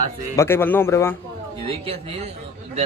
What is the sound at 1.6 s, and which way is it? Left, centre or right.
Speech, right.